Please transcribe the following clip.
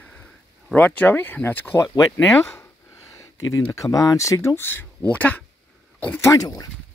Right, Joey, now it's quite wet now. Give him the command signals. Water. Go and find the water.